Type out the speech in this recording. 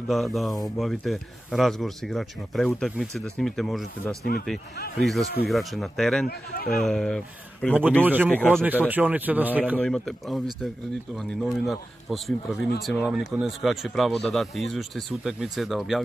Da obavite razgovor sa igračima pre utakmice, da snimite, možete da snimite pri izlasku igrača na teren. Mogu da uđem u hodnik svlačionice da slikam. Naravno, imate pravo, vi ste akreditovani novinar, po svim pravilnicima vama niko ne uskraćuje pravo da date izveštaj sa utakmice, da objavite.